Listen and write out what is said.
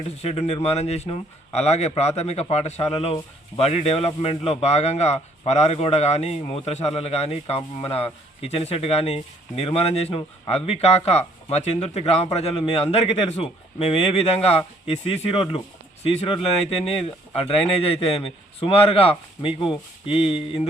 Shed నిర్మాణం చేసినాం. అలాగే ప్రాథమిక పాఠశాలలో బడి డెవలప్మెంట్లో భాగంగా పరారి గోడ కానీ, మూత్రశాలలు కానీ, మన కిచెన్ షెడ్ కానీ నిర్మాణం చేసినాం. అవి కాక మా చందుర్తి గ్రామ ప్రజలు మీ అందరికీ తెలుసు మేము ఏ విధంగా ఈ సీసీ రోడ్లు అయితేనే, ఆ డ్రైనేజ్ అయితే సుమారుగా మీకు ఈ ఇందులో.